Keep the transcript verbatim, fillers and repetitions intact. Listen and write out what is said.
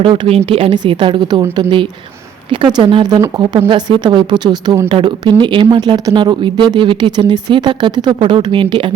పొడవటం ఏంటి అని సీత అడుగుతూ ఉంటుంది. ఇక జనార్దన్ కోపంగా సీత వైపు చూస్తూ ఉంటాడు. పిన్ని, ఏం మాట్లాడుతున్నారు? విద్యాదేవి టీచర్ని సీత కత్తితో పొడవటం ఏంటి అని.